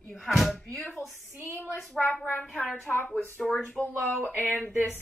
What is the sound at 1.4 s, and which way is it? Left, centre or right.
Speech, right.